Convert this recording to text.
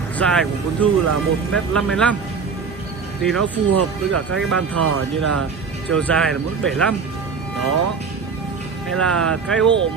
Dài của cuốn thư là 1m55 thì nó phù hợp với cả các cái bàn thờ như là chiều dài là 1m75 đó, hay là cái bộ.